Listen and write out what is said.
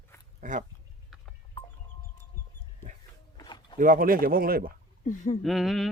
นะครับ หรือว่าพอเรื่องจะว่งเลยบ่ อืม